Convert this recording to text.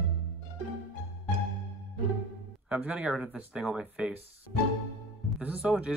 I'm just gonna get rid of this thing on my face. This is so much easier.